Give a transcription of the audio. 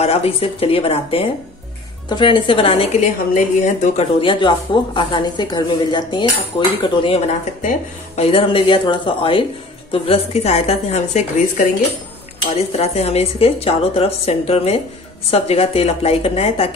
और अब इसे चलिए बनाते हैं। तो फ्रेंड, इसे बनाने के लिए हमने लिए हैं दो कटोरियाँ जो आपको आसानी से घर में मिल जाती हैं। आप कोई भी कटोरी में बना सकते हैं। और इधर हमने लिया थोड़ा सा ऑयल, तो ब्रश की सहायता से हम इसे ग्रीस करेंगे और इस तरह से हमें इसके चारों तरफ सेंटर में सब जगह तेल अप्लाई करना है ताकि।